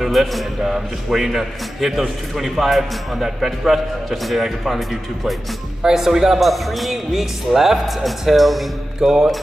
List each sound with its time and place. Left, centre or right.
0.0 s a man's voice: centre
5.8 s a man's voice: centre
9.0 s mantra: centre